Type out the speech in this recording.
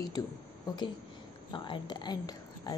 T2. Okay, now at the end I'll